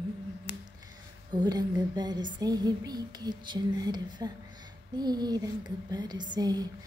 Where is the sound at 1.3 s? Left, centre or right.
Centre.